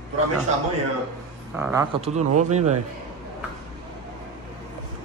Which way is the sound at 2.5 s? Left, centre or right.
Right.